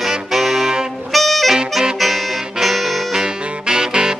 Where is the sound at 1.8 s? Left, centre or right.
Centre.